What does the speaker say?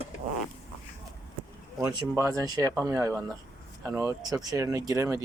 Onun için bazen şey yapamıyor hayvanlar. Hani o çöp şehrine giremediği.